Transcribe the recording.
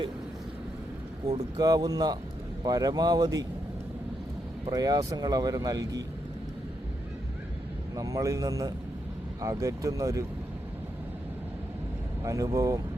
കൊടുക്കാവുന്ന പരമാവധി പ്രയാസങ്ങൾ അവർ നൽകി നമ്മളിൽ നിന്ന് അകറ്റുന്നൊരു അനുഭവം.